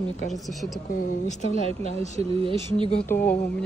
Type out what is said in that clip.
Мне кажется, все такое выставлять начали. Я еще не готова. У меня.